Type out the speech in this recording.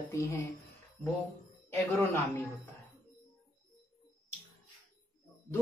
जाती हैं, वो एग्रोनॉमी होता है।